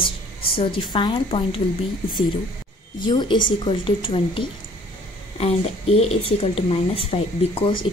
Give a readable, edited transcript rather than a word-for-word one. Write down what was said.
So the final point will be 0. U is equal to 20 and A is equal to minus 5 because it